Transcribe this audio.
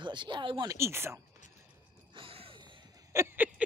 She always want to eat something.